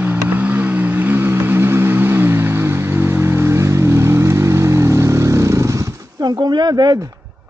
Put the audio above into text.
T'en combien d'aide?